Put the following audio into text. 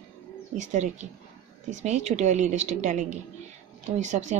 इस तरह की। तो इसमें छोटी वाली इलास्टिक डालेंगे। तो हिसाब से।